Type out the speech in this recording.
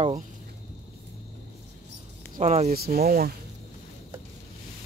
O. This one na the small one.